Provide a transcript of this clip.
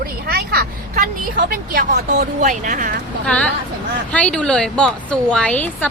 หรี่ให้ค่ะ คันนี้เขาเป็นเกียร์ออโต้ด้วยนะคะบอกเลยว่าสวยมาก ให้ดูเลยเบาะสวยส